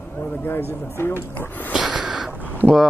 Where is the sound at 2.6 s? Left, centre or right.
Right.